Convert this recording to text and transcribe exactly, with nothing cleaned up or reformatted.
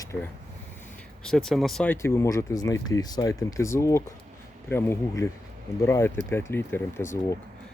Все це на сайті ви можете знайти, сайт М Т З ОК. Прямо у гуглі набираєте п'ять літер М Т З ОК.